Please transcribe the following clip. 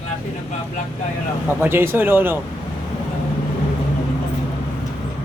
Klase nagpa-vlog tayo, no? Papa Jason, ano?